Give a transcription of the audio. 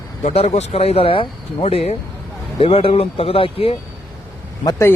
ದೊಡ್ಡರಿಗೋಸ್ಕರ ಇದ್ದಾರೆ ನೋಡಿ. ಡಿವೈಡರ್ಗಳನ್ನು ತೆಗೆದಾಕಿ ಮತ್ತೆ.